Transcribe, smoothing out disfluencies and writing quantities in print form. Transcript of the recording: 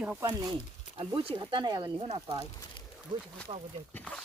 갖고 왔네. 아, 무치 갖다 놔야겠네, 현아빠. 무치 갖고 와보자.